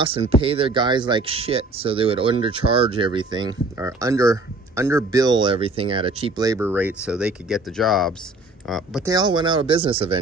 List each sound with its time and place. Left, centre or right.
0.0 s speech: centre
9.0 s speech: centre